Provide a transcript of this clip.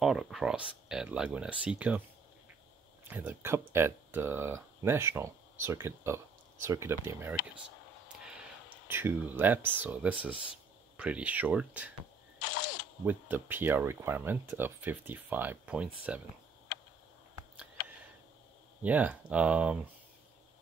Autocross at Laguna Seca, and the Cup at the National Circuit of the Americas. 2 laps, so this is pretty short, with the PR requirement of 55.7. Yeah.